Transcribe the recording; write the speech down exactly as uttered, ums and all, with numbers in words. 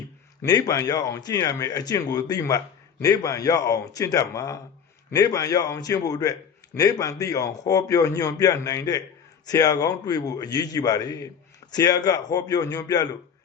နိဗ္ဗာန်ရောက်အောင်ကျင့်ရမယ့်အကျင့်ကိုသိမှနိဗ္ဗာန်ရောက်အောင်ကျင့်တတ်မှာ။နိဗ္ဗာန်ရောက်အောင်ကျင့်ဖို့အတွက်နိဗ္ဗာန်သိအောင်ဟောပြောညွှန်ပြနိုင်တဲ့ဆရာကောင်းတွေ့ဖို့အရေးကြီးပါတယ်။ဆရာကဟောပြောညွှန်ပြလို့။